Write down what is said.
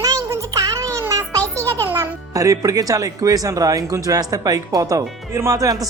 ఇంకొంచెం కారం వేయన్నా, స్పైసీగా తిందాం. అరే ఇప్పటికే చాలా ఎక్కువ వేసాను రా, ఇంకొంచెం వేస్తే పైకి పోతావు. మీరు మాత్రం ఎంత.